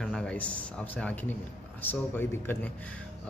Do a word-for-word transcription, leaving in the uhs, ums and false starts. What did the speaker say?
करना गाइस, आपसे आँख ही नहीं मिल, सो कोई दिक्कत नहीं।